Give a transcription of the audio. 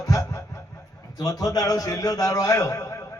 ચોથો દાડો, છેલ્લો દાડો આવ્યો.